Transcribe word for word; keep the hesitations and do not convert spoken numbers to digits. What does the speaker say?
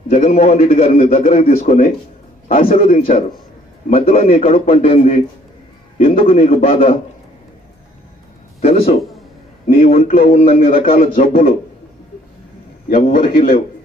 జగన్మోహన్ రెడ్డి గారిని దగ్గరకు తీసుకొని ఆశీర్వదించారు. మధ్యలో నీ కడుపు అంటే ఏంది? ఎందుకు నీకు బాధ? తెలుసు, నీ ఒంట్లో ఉన్నన్ని రకాల జబ్బులు ఎవ్వరికీ లేవు.